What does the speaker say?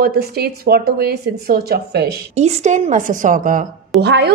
The state's waterways in search of fish. Eastern Massasauga. Ohio